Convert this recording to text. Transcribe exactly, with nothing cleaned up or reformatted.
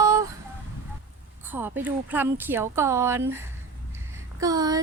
ขอไปดูพลัมเขียวก่อน ก่อน